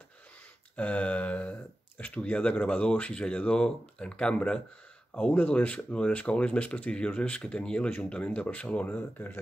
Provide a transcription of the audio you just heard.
Estudià de gravador, cisellador, en cambra, a una de les escoles més prestigioses que tenia l'Ajuntament de Barcelona, que es